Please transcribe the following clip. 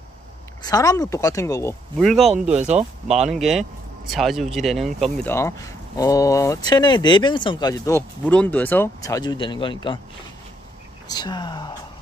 사람도 똑같은 거고 물과 온도에서 많은 게 좌지우지되는 겁니다. 체내 내병성까지도 물 온도에서 좌지우지되는 거니까. 자.